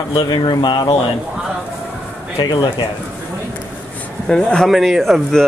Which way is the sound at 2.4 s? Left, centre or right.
Left.